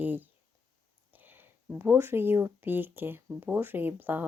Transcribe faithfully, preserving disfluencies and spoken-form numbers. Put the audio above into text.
Божої опіки, Божої благодаті.